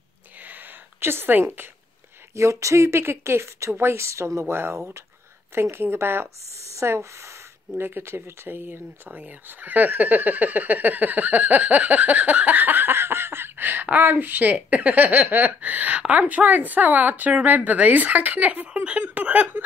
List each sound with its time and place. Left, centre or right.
0.5 s a sound: right
2.3 s speech: right
4.5 s speech: right
6.8 s speech: right
7.7 s speech: right